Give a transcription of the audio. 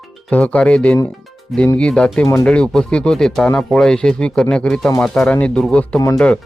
सहकार्य देणगी दाते मंडळी उपस्थित होते. तान्हा पोळा यशस्वी करण्याकरिता माताराणी दुर्गोस्त मंडळ.